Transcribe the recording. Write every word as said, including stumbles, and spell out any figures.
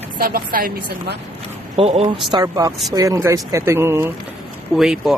Starbucks tayo minsan, ma? Oo, Starbucks. So, yan guys, ito yung way po.